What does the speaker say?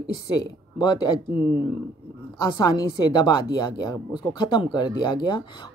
इससे बहुत आसानी से दबा दिया गया, उसको ख़त्म कर दिया गया।